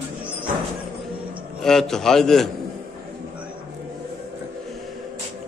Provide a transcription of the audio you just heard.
Eto, hajde.